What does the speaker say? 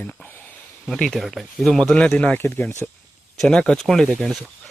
ನೋಡಿ, ಈ ಥರ ಲೈನ್. ಇದು ಮೊದಲನೇ ದಿನ ಹಾಕಿದ ಗೆಣಸು, ಚೆನ್ನಾಗಿ ಕಚ್ಕೊಂಡಿದೆ ಗೆಣಸು.